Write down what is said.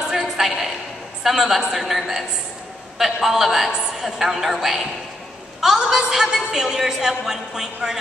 Are excited, some of us are nervous, but all of us have found our way. All of us have been failures at one point or another.